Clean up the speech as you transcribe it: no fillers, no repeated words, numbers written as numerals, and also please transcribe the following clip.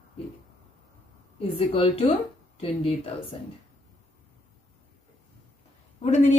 Is equal to 20,000. ഇവിടെ നിന്ന്.